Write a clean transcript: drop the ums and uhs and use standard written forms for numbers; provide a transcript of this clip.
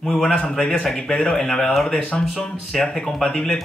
Muy buenas androides, aquí Pedro. El navegador de Samsung se hace compatible